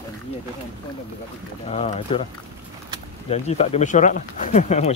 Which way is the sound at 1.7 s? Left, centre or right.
Centre.